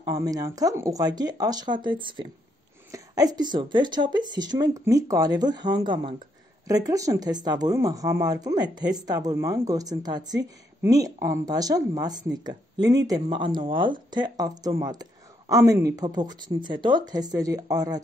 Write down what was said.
ամեն անգամ ուղղակի աշխատեցվի։ Այսպիսով, վերջապես հիշում ենք մի կարևոր հանգամանք։ Regression թեստավորումը համարվում է թեստավորման գործընթացի մի անբաժան մասնիկը, լինի դե մանուալ, թե ավտոմատ։ Ամեն մի փոփոխությունից հետո թեստերի առաջ։